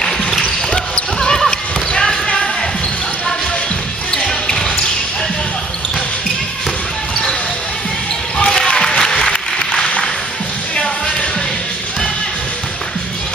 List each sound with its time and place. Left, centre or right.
0.0 s basketball bounce: centre
4.1 s basketball bounce: left
8.4 s applause: left
9.3 s a sound: left